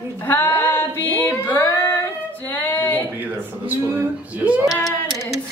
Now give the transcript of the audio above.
Happy birthday. You won't be there for this, will you?